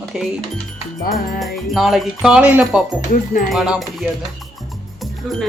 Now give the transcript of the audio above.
Okay. பாய். நாளைக்கு காலையில் பார்ப்போம். Good night. வாடா, புரியாது. Good night.